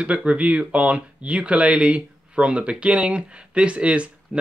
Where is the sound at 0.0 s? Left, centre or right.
Right.